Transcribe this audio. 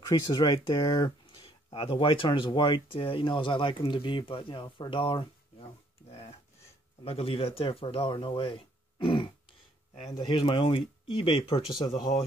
Creases right there. The whites aren't as white, you know, as I like them to be, but, you know, for a dollar, you know, yeah, I'm not gonna leave that there for a dollar, no way. And here's my only eBay purchase of the haul.